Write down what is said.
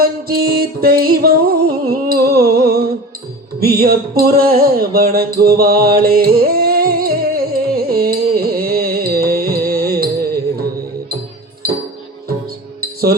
வஞ்சி தெய்வம் வியப்புற வணங்குவாளே.